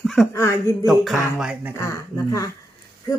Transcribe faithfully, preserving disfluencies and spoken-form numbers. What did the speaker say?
อ่ายินดี ตกค้างไว้นะครับ อ่านะคะ คือ